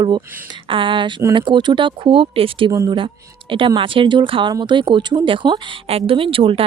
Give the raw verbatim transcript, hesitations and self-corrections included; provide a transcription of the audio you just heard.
আর মানে কচুটা খুব টেস্টি বন্ধুরা, এটা মাছের ঝোল খাওয়ার মতোই কচু। দেখো একদমই ঝোলটা।